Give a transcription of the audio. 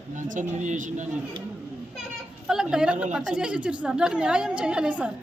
వాళ్ళకి డైరెక్ట్ పట్ట చేసి ఇచ్చారు సార్. నాకు న్యాయం చేయాలి సార్.